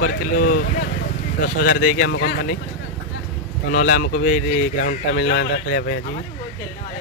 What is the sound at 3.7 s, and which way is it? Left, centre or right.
Speech, left.